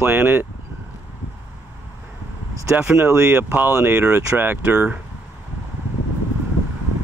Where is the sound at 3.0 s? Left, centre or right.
Right.